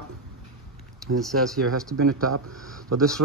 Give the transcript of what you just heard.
And it says here, has to be in the top. So this